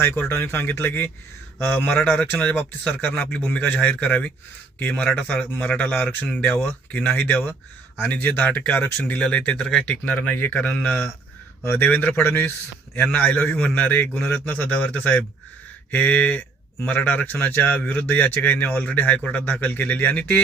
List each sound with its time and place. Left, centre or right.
0.0 s speech: left; by 9.8 s centre
9.8 s speech: left
10.3 s speech: left
10.7 s speech: left
11.6 s speech: left